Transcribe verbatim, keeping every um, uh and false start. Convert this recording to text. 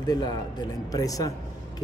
De la, de la empresa.